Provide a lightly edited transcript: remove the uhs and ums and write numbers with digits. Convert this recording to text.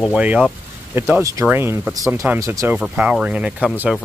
The way up. It does drain, but sometimes it's overpowering and it comes over.